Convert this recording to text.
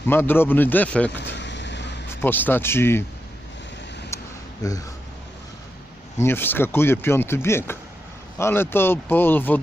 Ma drobny defekt w postaci nie wskakuje piąty bieg, ale to